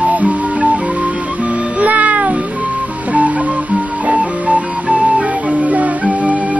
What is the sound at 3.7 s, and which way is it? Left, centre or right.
Music, right.